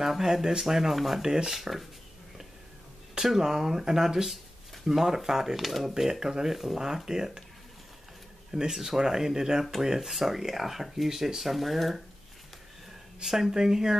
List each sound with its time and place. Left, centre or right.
0.0 s speech: centre
1.2 s speech: centre
1.5 s speech: centre
3.3 s speech: centre
5.7 s speech: centre
6.0 s speech: centre
8.5 s speech: right; by 12.0 s centre
13.2 s speech: centre